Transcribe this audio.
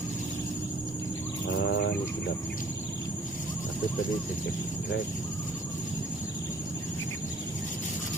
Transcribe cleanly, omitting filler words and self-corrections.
Ah, ini sedap. Tapi tadi saya cek.